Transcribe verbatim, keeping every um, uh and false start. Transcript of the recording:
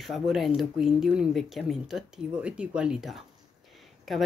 Favorendo quindi un invecchiamento attivo e di qualità.